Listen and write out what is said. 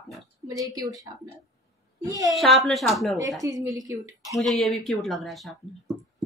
मुझे cute sharpener, ये sharpener होता है। एक चीज मिली क्यूट। मुझे ये भी क्यूट लग रहा है शार्पनर।